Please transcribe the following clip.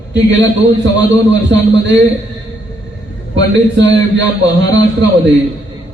की गेल्या 2-2.25 वर्षांमध्ये पंडित साहेब या महाराष्ट्रामध्ये.